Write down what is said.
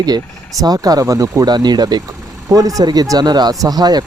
ಸಹಕಾರವನ್ನು ಕೂಡ ನೀಡಬೇಕು. ಪೊಲೀಸರಿಗೆ ಜನರ ಸಹಾಯ.